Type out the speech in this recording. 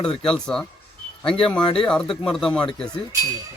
ಮಾಡಿದ್ರು ಕೆಲಸ ಹಂಗೆ ಮಾಡಿ ಅರ್ಧಕ್ಕೆ ಮರ್ಧ ಮಾಡ್ಕೇಸಿ.